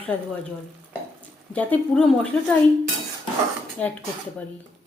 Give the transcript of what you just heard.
মশলা ধোয়া জল, যাতে পুরো মশলাটাই অ্যাড করতে পারি।